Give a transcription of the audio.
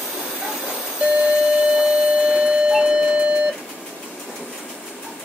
(no speech)